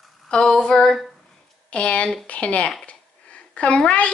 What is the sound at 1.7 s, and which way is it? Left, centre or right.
A woman's voice, left.